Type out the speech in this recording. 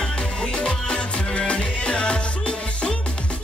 We wanna turn it up.